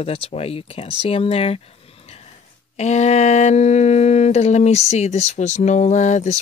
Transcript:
That's why you can't see them there. And let me see, this was Nola, this